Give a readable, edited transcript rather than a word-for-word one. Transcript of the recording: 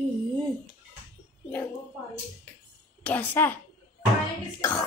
कैसा है?